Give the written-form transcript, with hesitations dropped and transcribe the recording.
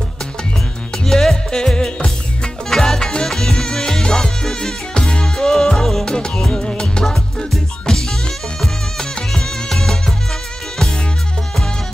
Yeah, I've got to be free. Oh, oh, oh. Rock to this beat.